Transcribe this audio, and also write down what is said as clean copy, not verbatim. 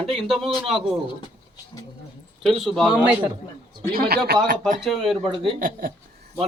అంటే ఇంతకుముందు నాకు తెలుసు బాగా, ఈ మధ్య బాగా పరిచయం ఏర్పడింది.